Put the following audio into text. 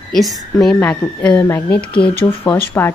इसमें मैग्नेट के जो फर्स्ट पार्ट।